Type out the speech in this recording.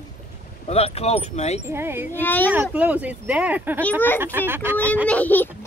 Well, that close, mate. Yeah, it's not close. It's there. It was tickling me.